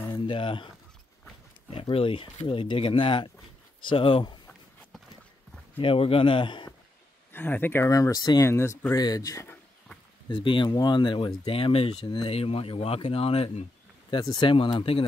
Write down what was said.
And yeah, really, really digging that. So yeah, we're gonna, I think I remember seeing this bridge as being one that was damaged and they didn't want you walking on it, and that's the same one I'm thinking.